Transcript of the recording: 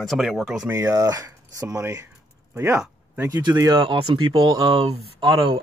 And somebody at work owes me some money. But yeah, thank you to the awesome people of